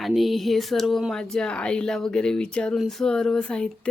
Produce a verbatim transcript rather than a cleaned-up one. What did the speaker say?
आणि हे सर्व माझ्या आईला वगैरे विचारून सर्व साहित्य.